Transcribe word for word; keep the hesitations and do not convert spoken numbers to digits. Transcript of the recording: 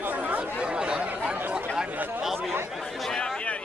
Yeah, yeah.